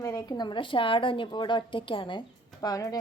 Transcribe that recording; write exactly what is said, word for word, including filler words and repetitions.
വരേക്കും നമ്മുടെ ഷാഡോ ഇനിയിപ്പോൾ ഇവിടെ ഒറ്റയ്ക്കാണ്. അപ്പോൾ അവനോട്.